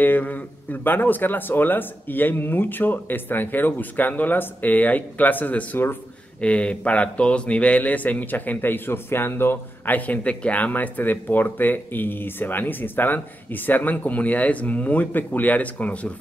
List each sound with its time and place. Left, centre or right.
0.0 s speech: left